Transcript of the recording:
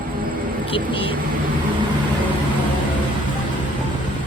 คลิปนี้